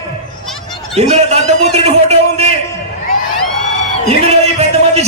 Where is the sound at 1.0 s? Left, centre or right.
Right.